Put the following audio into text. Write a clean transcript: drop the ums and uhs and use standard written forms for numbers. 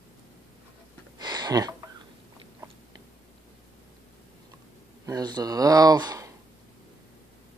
There's the valve.